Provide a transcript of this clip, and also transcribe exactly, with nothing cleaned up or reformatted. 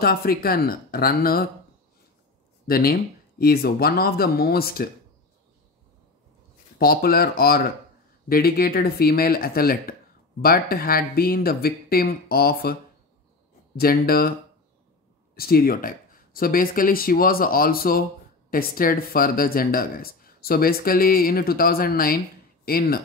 African runner, the name is one of the most popular or dedicated female athlete, but had been the victim of gender stereotype. So basically she was also tested for the gender, guys. So basically in two thousand nine in